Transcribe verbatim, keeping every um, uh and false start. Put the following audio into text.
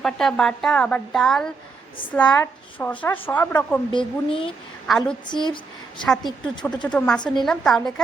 পাটা বাটা, আবার ডাল, স্যালাড, শসা, সব রকম বেগুনি, আলুর চিপস, সাথে একটু ছোট ছোট মাছও নিলাম। তাহলে।